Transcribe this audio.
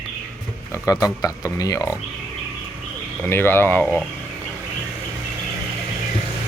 แล้วก็ต้องตัดตรงนี้ออก ตรงนี้ก็ต้องเอาออก